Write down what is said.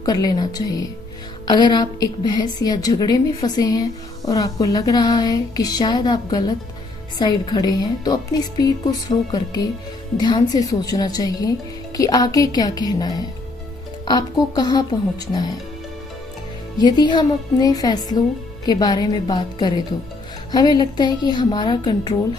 कर लेना चाहिए। अगर आप एक बहस या झगड़े में फंसे हैं और आपको लग रहा है कि शायद आप गलत साइड खड़े हैं, तो अपनी स्पीड को स्लो करके ध्यान से सोचना चाहिए कि आगे क्या कहना है, आपको कहाँ पहुंचना है। यदि हम अपने फैसलों के बारे में बात करें तो हमें लगता है कि हमारा कंट्रोल।